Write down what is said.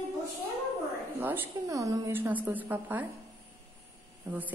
Você, mamãe? Lógico que não, não mexo nas coisas do papai. É você.